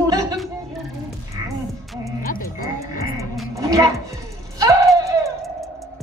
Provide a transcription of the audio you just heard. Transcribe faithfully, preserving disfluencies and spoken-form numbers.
Not that big mustache.